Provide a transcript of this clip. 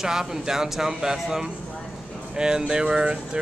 Shop in downtown Bethlehem, and they were